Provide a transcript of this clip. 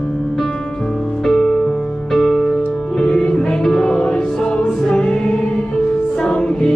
願靈內甦醒，心。